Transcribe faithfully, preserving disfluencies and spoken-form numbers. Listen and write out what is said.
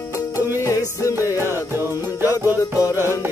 তুমি ইসমে আজম জগৎ তরানে।